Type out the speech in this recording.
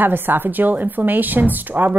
Have esophageal inflammation, strawberry.